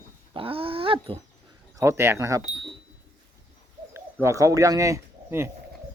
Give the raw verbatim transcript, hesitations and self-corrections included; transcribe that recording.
ป๊าดตัว เขาแตกนะครับ หลอกเขายังไงนี่